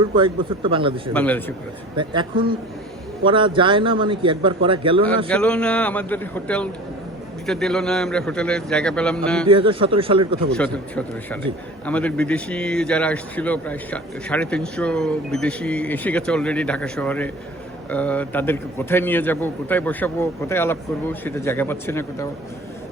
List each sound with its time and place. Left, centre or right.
0.2 s a man's voice: centre
1.1 s a man's voice: centre
2.0 s a man's voice: centre
5.3 s a man's voice: centre
9.5 s speech: centre
10.5 s a man's voice: centre